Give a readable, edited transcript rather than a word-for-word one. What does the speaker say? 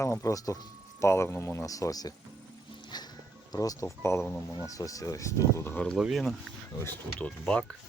Просто в паливному насосі. Просто в паливному насосі ось тут от горловина, ось тут от бак.